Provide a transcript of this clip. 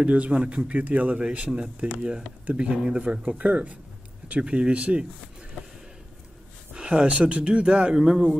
To do is we want to compute the elevation at the beginning of the vertical curve at your PVC. So to do that, remember